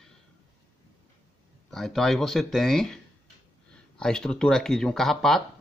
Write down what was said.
Tá, então aí você tem a estrutura aqui de um carrapato.